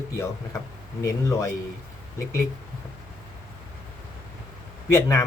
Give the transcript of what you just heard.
เตี๋ยวนะครับ เน้นรอย เล็กๆนะครับ เวียดนาม